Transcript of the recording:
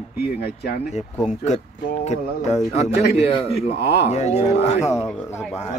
គៀថ្ងៃច័ន្ទ យើងគង់គិតគិតទៅ អត់ចឹងវាល្អ Yeah, សប្បាយ។